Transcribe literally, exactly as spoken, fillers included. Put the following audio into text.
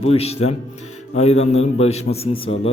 Bu işlem ayrılanların barışmasını sağlar.